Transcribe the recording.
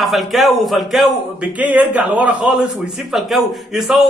فالكاو، وفالكاو بيكيه يرجع لورا خالص ويسيب فالكاو يصوب.